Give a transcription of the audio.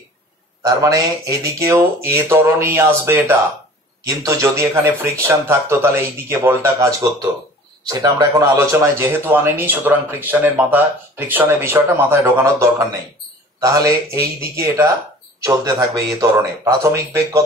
তার মানে এদিকেও এ ত্বরণই আসবে এটা, কিন্তু যদি এখানে ফ্রিকশন থাকতো তাহলে এইদিকে বলটা কাজ করতো। সেটা আমরা এখন আলোচনায় যেহেতু আনিনি, সুতরাং ফ্রিকশনের বিষয়টা মাথায় ঢোকানোর দরকার নেই। তাহলে এই দিকে এটা চলতে থাকবে এ ত্বরণে। প্রাথমিক বেগ কত?